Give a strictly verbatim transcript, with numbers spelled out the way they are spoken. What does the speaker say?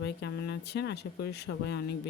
সবাই কেমন আছেন? আশা করি সবাই অনেক।